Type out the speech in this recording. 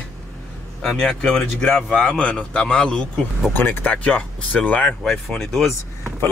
A minha câmera de gravar, mano, tá maluco. Vou conectar aqui, ó, o celular, o iPhone 12.